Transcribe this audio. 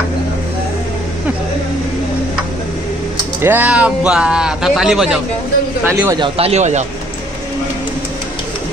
या बा, आता ताली बजाव, ताली बजाव, ताली बजाव.